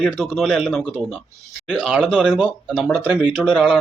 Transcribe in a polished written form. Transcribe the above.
എടുത്ത് വെക്കുന്ന പോലെ അല്ല നമുക്ക് തോന്നുക. ഒരു ആളെന്ന് പറയുമ്പോൾ നമ്മുടെ അത്രയും വെയിറ്റ് ഉള്ള ഒരാളാണ്.